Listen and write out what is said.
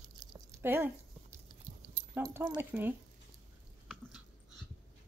Bailey, don't lick me.